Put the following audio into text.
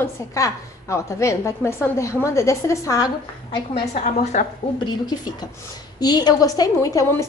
Quando secar, ó, tá vendo? Vai começando derramando, descendo essa água, aí começa a mostrar o brilho que fica. E eu gostei muito, é uma